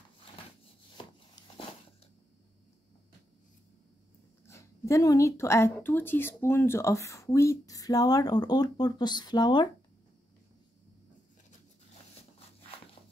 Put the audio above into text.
Then we need to add 2 teaspoons of wheat flour or all-purpose flour.